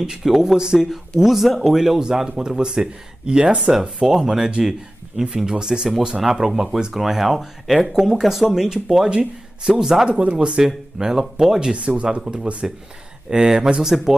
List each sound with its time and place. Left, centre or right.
0.2 s speech: centre
0.6 s speech: centre
1.2 s speech: centre
9.1 s speech: right
10.0 s speech: right
10.6 s speech: centre
11.7 s speech: right
12.6 s speech: centre